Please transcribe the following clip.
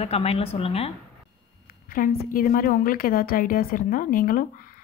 கமெண்டில் சொல்லுங்கள். ஃப்ரெண்ட்ஸ், இது மாதிரி உங்களுக்கு ஏதாச்சும் ஐடியாஸ் இருந்தால் நீங்களும்.